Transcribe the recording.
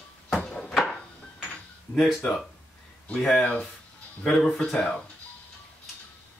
Next up, we have Vetiver Fatale.